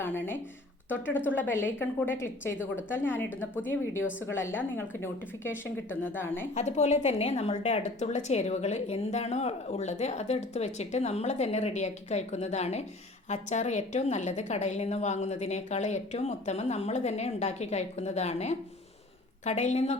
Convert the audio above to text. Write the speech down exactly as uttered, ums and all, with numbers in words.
കാണണേ. തൊട്ടടുത്തുള്ള ബെല്ലൈക്കൺ കൂടെ ക്ലിക്ക് ചെയ്ത് കൊടുത്താൽ ഞാനിടുന്ന പുതിയ വീഡിയോസുകളെല്ലാം നിങ്ങൾക്ക് നോട്ടിഫിക്കേഷൻ കിട്ടുന്നതാണ്. അതുപോലെ തന്നെ നമ്മളുടെ അടുത്തുള്ള ചേരുവകൾ എന്താണോ ഉള്ളത് അതെടുത്ത് വെച്ചിട്ട് നമ്മൾ തന്നെ റെഡിയാക്കി കഴിക്കുന്നതാണ് അച്ചാർ ഏറ്റവും നല്ലത്. കടയിൽ നിന്ന് വാങ്ങുന്നതിനേക്കാൾ ഏറ്റവും ഉത്തമം നമ്മൾ തന്നെ ഉണ്ടാക്കി കഴിക്കുന്നതാണ്. കടയിൽ നിന്നൊക്കെ.